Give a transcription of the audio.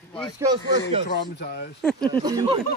East Coast, West Coast. Traumatized.